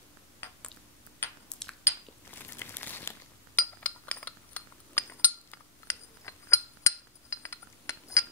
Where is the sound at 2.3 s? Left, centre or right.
Left.